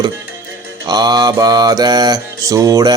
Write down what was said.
ஆபாத சூட.